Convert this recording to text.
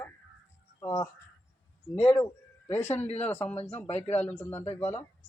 నేడు రేషన్ డీలర్లకు సంబంధించిన bike rally ఉంటుందంటే ఇవాళ.